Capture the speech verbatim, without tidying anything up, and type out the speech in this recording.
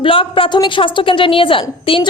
Block প্রাথমিক স্বাস্থ্যকেন্দ্রে নিয়ে যান। তিন।